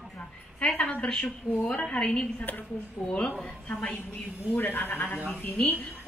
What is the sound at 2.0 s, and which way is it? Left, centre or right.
Speech, centre.